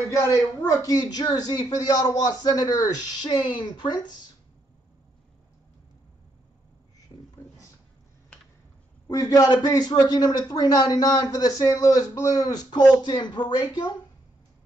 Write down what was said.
We've got a rookie jersey for the Ottawa Senators, Shane Prince. Shane Prince. We've got a base rookie number 399 for the St. Louis Blues, Colton Parayko.